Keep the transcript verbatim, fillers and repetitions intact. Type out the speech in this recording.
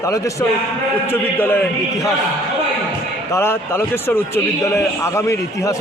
তারকেশ্বর উচ্চ বিদ্যালয়ের ইতিহাস, তারা তারকেশ্বর উচ্চ বিদ্যালয়ের আগামীর ইতিহাস।